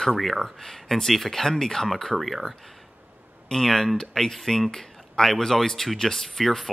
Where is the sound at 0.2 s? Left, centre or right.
Centre.